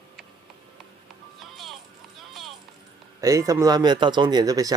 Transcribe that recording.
哎，他们都还没有到终点就被吓。